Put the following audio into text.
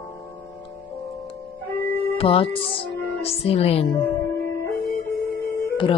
Pots ser lent, però.